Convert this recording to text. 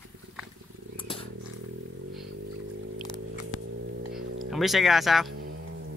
Không biết sẽ ra sao.